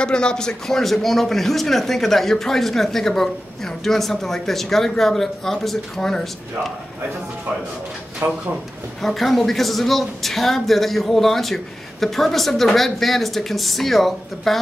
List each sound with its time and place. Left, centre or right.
0.0 s a man's voice: centre
8.2 s speech: right
9.0 s a man's voice: centre